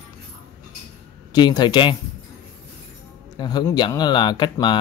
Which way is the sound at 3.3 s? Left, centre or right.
Centre.